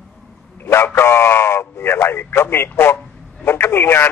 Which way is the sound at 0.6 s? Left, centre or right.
Left.